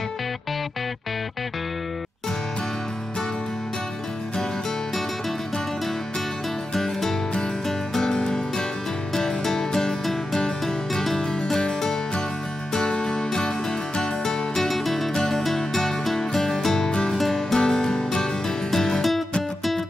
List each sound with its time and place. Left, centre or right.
6.7 s music: centre
8.1 s music: left
9.1 s music: centre
12.7 s music: left
14.7 s music: centre
15.1 s music: centre
16.9 s music: left
18.7 s music: centre